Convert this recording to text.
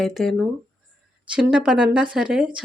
అయితేను. చిన్న పనన్నా సరే.